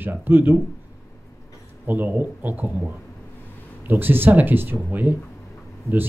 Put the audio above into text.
Peu d'eau, en auront encore moins. Donc c'est ça la question, vous voyez, de ce